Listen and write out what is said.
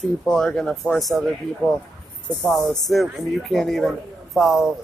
People are going to force other people to follow suit when you can't even follow.